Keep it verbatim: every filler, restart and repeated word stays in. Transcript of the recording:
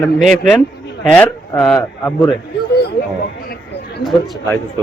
মেয়ে ফ্রেন্ড হ্যাঁ আব্বুরে। ও আচ্ছা।